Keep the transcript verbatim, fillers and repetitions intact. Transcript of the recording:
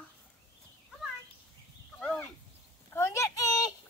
Come on. Come on. Come get me.